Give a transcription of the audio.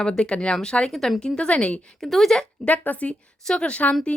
আবার দেখা নিলাম। শাড়ি কিন্তু আমি কিনতে যাই নাই, কিন্তু ওই যে দেখতাছি চোখের শান্তি।